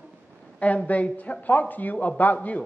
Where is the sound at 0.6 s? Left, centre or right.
Left.